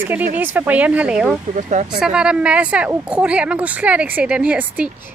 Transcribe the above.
Skal lige vise, hvad Brian har lavet. Så var der masser af ukrudt her. Man kunne slet ikke se den her sti.